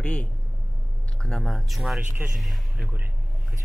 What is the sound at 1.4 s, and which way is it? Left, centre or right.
Speech, centre.